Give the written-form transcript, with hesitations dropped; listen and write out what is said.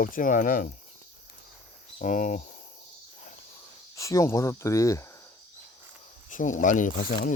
없지만은 식용 버섯들이 많이 발생합니다.